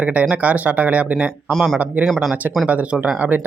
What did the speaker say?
கிட்ட என்ன car start ஆகலையா அப்படின்னு. ஆமாம் மேடம், இருங்க மேடம் நான் செக் பண்ணி பார்த்துட்டு சொல்கிறேன் அப்படின்ட்டு.